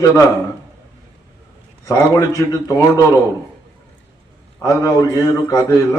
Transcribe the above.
ಜನ ಸಾಗುವಳಿ ಚೀಟಿ ತಗೊಂಡವ್ರು ಅವರು, ಆದ್ರೆ ಅವ್ರಿಗೇನು ಖಾತೆ ಇಲ್ಲ.